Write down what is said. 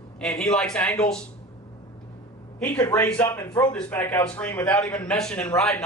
And he likes angles. He could raise up and throw this back out screen without even meshing and riding.